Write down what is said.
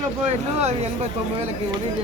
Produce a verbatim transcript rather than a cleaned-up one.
ఎడ్లు అవి ఎనభై తొంభై వేలకి.